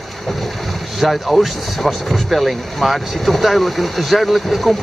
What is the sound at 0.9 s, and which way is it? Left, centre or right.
Speech, centre.